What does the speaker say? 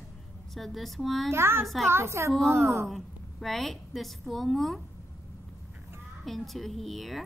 So this one is like a full moon, right? This full moon into here.